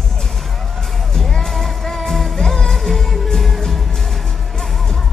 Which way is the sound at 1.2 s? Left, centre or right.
Centre.